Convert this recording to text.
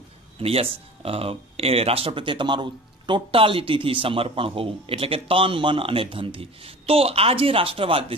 અને યસ, એ રાષ્ટ્ર પ્રત્યે તમારું ટોટાલિટીથી સમર્પણ હોવું, એટલે કે તન, મન અને ધનથી. તો આ જે રાષ્ટ્રવાદ.